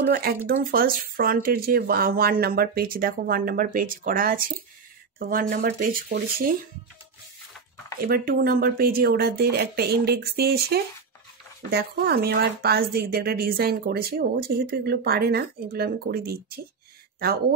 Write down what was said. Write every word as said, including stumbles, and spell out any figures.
হলো একদম ফার্স্ট ফ্রন্টের যে one number page, দেখো one number page করা আছে, তো one number page করেছি। এবার টু নাম্বার পেজে ওনাদের একটা ইন্ডেক্স দিয়েছে। দেখো আমি আমার পাশ দিক দিয়ে একটা ডিজাইন করেছি। ও যেহেতু এগুলো পারে না, এগুলো আমি করে দিচ্ছি। তা ও।